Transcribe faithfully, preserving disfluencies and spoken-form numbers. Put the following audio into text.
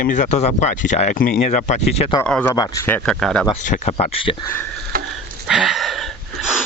Mi za to zapłacić, a jak mi nie zapłacicie, to o, zobaczcie, jaka kara was czeka, patrzcie.